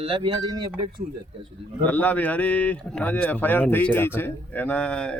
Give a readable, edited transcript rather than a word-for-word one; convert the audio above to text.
Lalla બિહારીની update શું છે અત્યાર સુધી? લલ્લા બિહારીના જે એફઆઈઆર થઈ ગઈ છે એના.